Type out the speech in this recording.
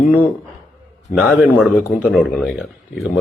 ಇನ್ನು ನಾವೇನು ಮಾಡಬೇಕು ಅಂತ ನೋಡೋಣ ಈಗ.